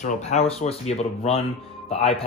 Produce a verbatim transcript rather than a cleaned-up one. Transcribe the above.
External power source to be able to run the iPad.